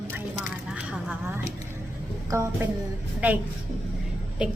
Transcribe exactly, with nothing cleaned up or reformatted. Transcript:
พยาบาลนะคะ ก็เป็นเด็ก เด็ก